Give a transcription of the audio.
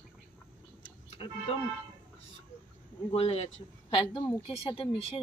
একদম গলে গেছে, একদম মুখের সাথে মিশে।